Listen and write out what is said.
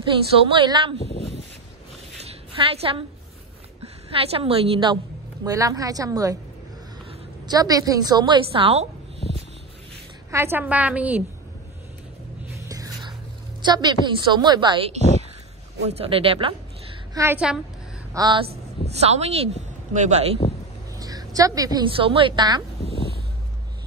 Hình số 15 210.000 đồng. 15 210. Chớp bịp hình số 16 230.000. Chớp bịp hình số 17. Ui, chợ này đẹp lắm. 260.000. 17. Chớp bịp hình số 18.